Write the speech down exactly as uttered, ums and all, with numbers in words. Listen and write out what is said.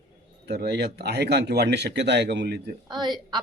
तर यात आहे का आणखी वाढण्याची शक्यता आहे का मुलीचे? अ,